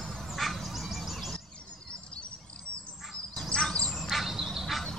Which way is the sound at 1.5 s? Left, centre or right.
Left.